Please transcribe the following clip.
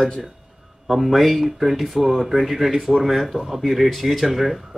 आज हम मई 2024 में है, तो अभी रेट्स ये चल रहे हैं।